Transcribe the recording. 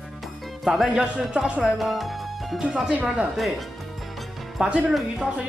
咋的？你要是抓出来吗？你就抓这边的，对，把这边的鱼抓出来。